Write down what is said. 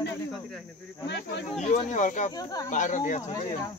यो नि हल्का बाहिर गएको छ।